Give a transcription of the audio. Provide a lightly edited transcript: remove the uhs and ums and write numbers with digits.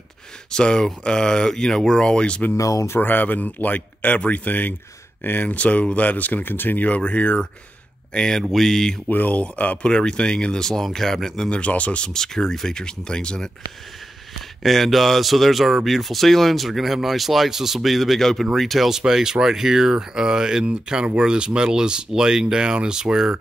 So, you know, we're always been known for having like everything. And so that is going to continue over here. And we will put everything in this long cabinet. And then there's also some security features and things in it. And so there's our beautiful ceilings. They're going to have nice lights. This will be the big open retail space right here. And kind of where this metal is laying down is where